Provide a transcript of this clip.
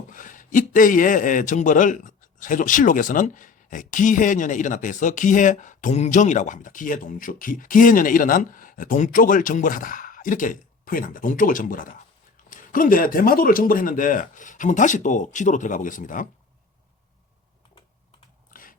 이때의 정벌을 실록에서는 기해년에 일어났다 해서 기해동정이라고 합니다. 기해년에 일어난 동쪽을 정벌하다. 이렇게 표현합니다. 동쪽을 정벌하다. 그런데 대마도를 정벌했는데 한번 다시 또 지도로 들어가 보겠습니다.